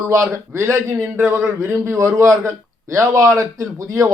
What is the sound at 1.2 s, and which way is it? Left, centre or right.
A man's voice, right.